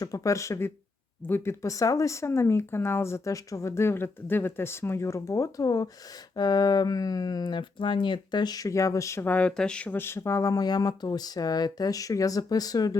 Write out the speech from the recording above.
По-перше, ви підписалися на мій канал, за те, що ви дивитесь мою роботу в плані те, що я вишиваю, те, що вишивала моя матуся, те, що я записую.